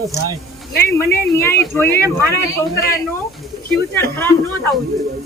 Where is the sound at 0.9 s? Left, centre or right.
Centre.